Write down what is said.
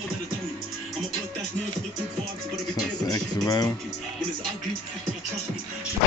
So that's the extra rail.